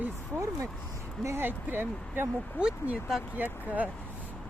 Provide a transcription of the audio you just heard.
Форми, не геть прямокутні, так як.